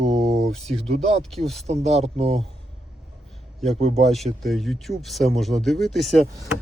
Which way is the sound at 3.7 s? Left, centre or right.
Right.